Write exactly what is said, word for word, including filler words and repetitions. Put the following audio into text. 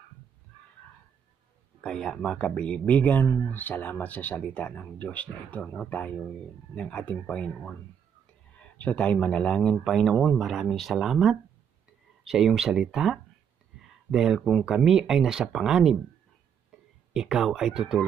Kaya mga kaibigan, salamat sa salita ng Diyos na ito, no? Tayo ng ating Panginoon. So tayo manalangin, Panginoon, maraming salamat sa iyong salita. Dahil kung kami ay nasa panganib, ikaw ay tutulong.